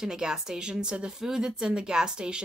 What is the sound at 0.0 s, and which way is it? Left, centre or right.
Speech, centre.